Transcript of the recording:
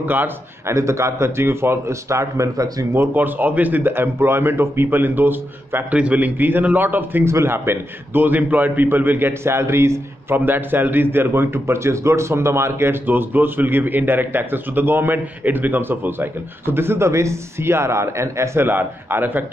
Cars, and if the car continue for start manufacturing more cars, obviously the employment of people in those factories will increase and a lot of things will happen. Those employed people will get salaries. From that salaries they are going to purchase goods from the markets. Those goods will give indirect taxes to the government. It becomes a full cycle. So this is the way CRR and SLR are affecting.